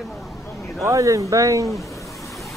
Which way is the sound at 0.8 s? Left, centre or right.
Right.